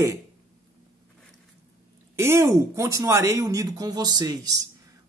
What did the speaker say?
Eu continuarei unido com vocês.